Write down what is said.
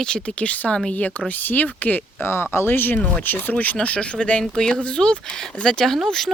Чи такі ж самі є кросівки, але жіночі. Зручно, що швиденько їх взув, затягнув.